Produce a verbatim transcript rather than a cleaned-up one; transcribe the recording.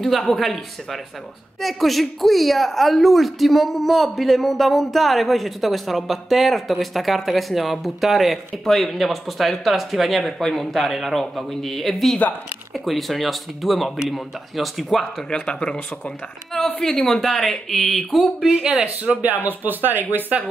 Un'apocalisse fare sta cosa. Eccoci qui all'ultimo mobile da montare. Poi c'è tutta questa roba a terra, tutta questa carta che adesso andiamo a buttare e poi andiamo a spostare tutta la scrivania per poi montare la roba. Quindi evviva! E quelli sono i nostri due mobili montati, i nostri quattro in realtà, però non so contare. Allora, ho finito di montare i cubi e adesso dobbiamo spostare questa